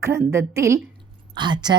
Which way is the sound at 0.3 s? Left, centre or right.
Centre.